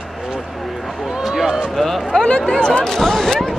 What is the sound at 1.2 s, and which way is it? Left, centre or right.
Speech, centre.